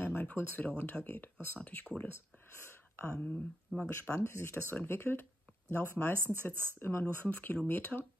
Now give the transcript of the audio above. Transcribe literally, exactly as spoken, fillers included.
Mein Puls wieder runtergeht, was natürlich cool ist. Ähm, bin mal gespannt, wie sich das so entwickelt. Lauf meistens jetzt immer nur fünf Kilometer.